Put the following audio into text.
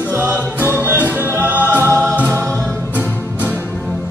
Santo vendrá.